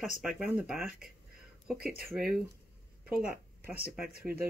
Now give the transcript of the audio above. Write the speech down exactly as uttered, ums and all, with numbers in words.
Plastic bag round the back, hook it through, pull that plastic bag through those.